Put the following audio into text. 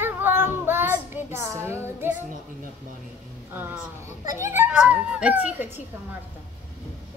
It's saying it's not enough money in this. Да тихо, тихо, Марта.